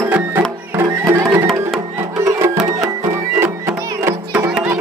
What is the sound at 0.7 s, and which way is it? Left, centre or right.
Music, right.